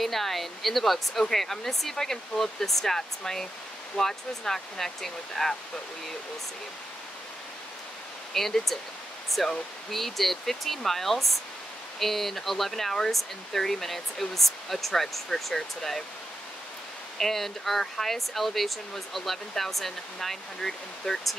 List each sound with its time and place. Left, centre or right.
0.0 s speech: centre
8.3 s speech: centre
17.2 s speech: centre